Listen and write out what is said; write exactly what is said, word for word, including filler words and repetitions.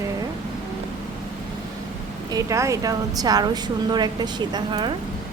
এটা এটা হচ্ছে আরও সুন্দর একটা সীতাহার।